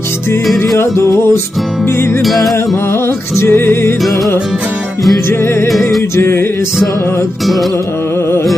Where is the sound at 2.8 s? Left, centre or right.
Left.